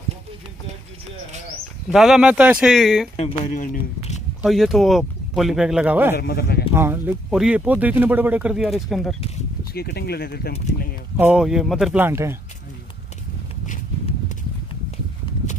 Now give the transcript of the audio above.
दादा मैं तो ऐसे ही, और ये तो वो पॉली बैग लगा हुआ है। हाँ, और ये पौधे इतने बड़े बड़े कर दिया यार इसके अंदर। उसकी कटिंग लेने देते हैं, कटिंग लेंगे। ओ ये मदर प्लांट है।